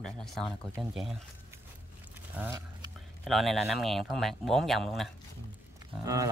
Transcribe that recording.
Để là so nè cô chú anh chị ha. Đó. Cái loại này là 5.000 phải không bạn? 4 dòng luôn nè. Đó.